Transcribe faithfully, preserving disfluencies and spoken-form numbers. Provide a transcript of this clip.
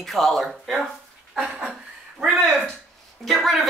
Collar. Yeah. Removed. Get rid of